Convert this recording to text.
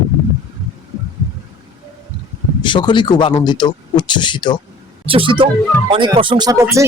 সকলেই খুব আনন্দিত, উচ্ছ্বসিত, অনেক প্রশংসা করছে।